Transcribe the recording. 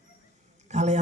Kale.